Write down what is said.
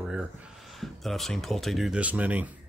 Career that I've seen Pulte do this many.